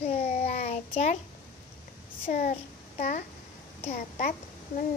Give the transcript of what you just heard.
Belajar serta dapat.